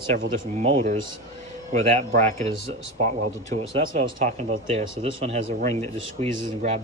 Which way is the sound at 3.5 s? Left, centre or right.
Right.